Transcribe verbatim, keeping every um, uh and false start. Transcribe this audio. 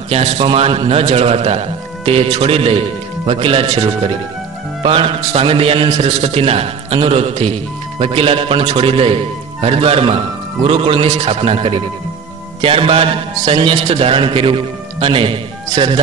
ત્યાં સ્વમાન ન જળવાતા તે છોડી દઈ વકીલાત શરૂ કરી. પણ સ્વામી દયાનંદ સરસ્વતીના અનુરોધથી વકીલાત પણ છોડી દઈ હરિદ્વારમાં ગુરુકુળની સ્થાપના કરી. ત્યારબાદ સંન્યસ્ત ધારણ કર્યું અને શ્રદ્ધા.